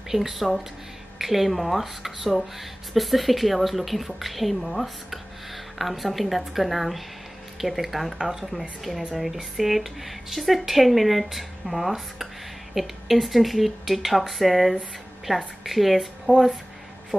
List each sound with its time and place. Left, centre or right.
0.1 s a woman's voice: centre
8.2 s speech: centre
8.5 s a woman's voice: centre
17.1 s speech: right